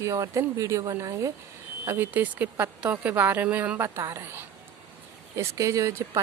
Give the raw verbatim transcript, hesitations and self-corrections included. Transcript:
और दिन वीडियो बनाएंगे। अभी तो इसके पत्तों के बारे में हम बता रहे हैं। इसके जो जो।